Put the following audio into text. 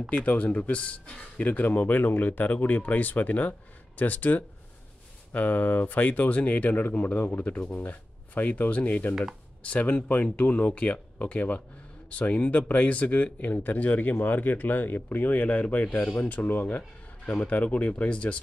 20,000 rupees இருக்கிற mobile உங்களுக்கு தரக்கூடிய ப்ரைஸ் பார்த்தீங்கன்னா ஜஸ்ட்டு 5800க்கு மட்டும் தான் கொடுத்துட்ருக்கோங்க. 5800, 7.2 நோக்கியா, ஓகேவா? ஸோ இந்த ப்ரைஸுக்கு எனக்கு தெரிஞ்ச வரைக்கும் மார்க்கெட்டில் எப்படியும் 7000 ரூபாய் 8000 ரூபான்னு சொல்லுவாங்க. நம்ம தரக்கூடிய ப்ரைஸ் ஜஸ்ட்.